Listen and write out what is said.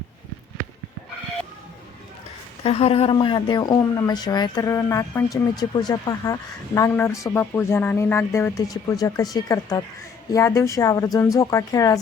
तर हर हर महादेव, ओम नमः शिवाय. तर नागपंचमीची पूजा पहा, नागनरसोबा पूजन आणि नागदेवतेची पूजा कशी करतात. या दिवशी आवर्जून झोका खेळला.